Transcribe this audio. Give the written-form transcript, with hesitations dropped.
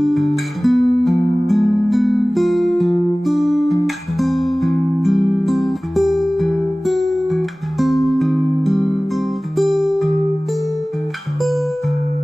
(no speech)